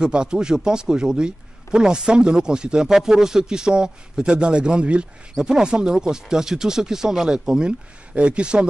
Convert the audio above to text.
Peu partout. Je pense qu'aujourd'hui, pour l'ensemble de nos concitoyens, pas pour ceux qui sont peut-être dans les grandes villes, mais pour l'ensemble de nos concitoyens, surtout ceux qui sont dans les communes, qui sont